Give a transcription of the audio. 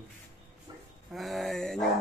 Hai, anyu.